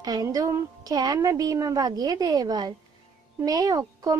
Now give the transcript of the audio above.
ඇඳුම්, කෑම බීම වගේ දේවල්. මේ ඔක්කොම.